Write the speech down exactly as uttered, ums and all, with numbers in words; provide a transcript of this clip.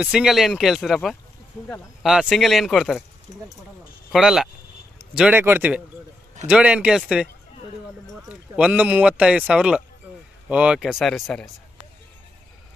Single ಏನು ಕೇಳ್ತೀರಪ್ಪ? ಹಾಂ, single ಏನು ಕೊಡ್ತಾರೆ? ಕೊಡಲ್ಲ, ಜೋಡೆ ಕೊಡ್ತೀವಿ. ಜೋಡೆ ಏನು ಕೇಳಿಸ್ತೀವಿ? ಒಂದು ಮೂವತ್ತೈದು ಸಾವಿರ. ಓಕೆ, ಸರಿ ಸರಿ ಸರಿ.